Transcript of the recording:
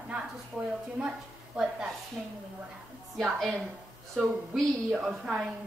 Not to spoil too much, but that's mainly what happens. Yeah, and so we are trying.